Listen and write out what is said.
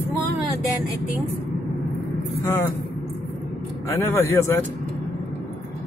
Smaller than I think. Huh. I never hear that.